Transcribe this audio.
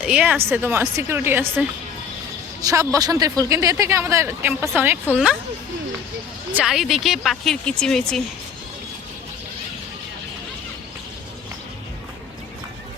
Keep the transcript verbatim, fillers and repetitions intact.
ইয়ে আছে তোমার সিকিউরিটি আছে। সব বসন্তের ফুল, কিন্তু এ থেকে আমাদের ক্যাম্পাসে অনেক ফুল না, চারিদিকে পাখির কিচিমিচি।